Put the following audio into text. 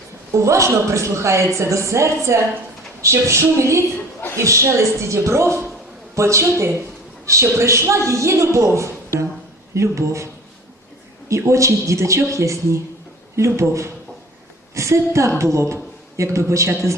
Уважно прислухається до серця, щоб в шумі літ і в шелесті дібров почути, що прийшла її любов. Любов. І очі діточок ясні. Любов. Все так було б, якби почати.